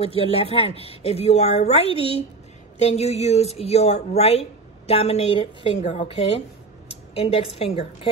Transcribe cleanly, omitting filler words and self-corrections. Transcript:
With your left hand. If you are a righty, then you use your right dominated finger, okay? Index finger, okay?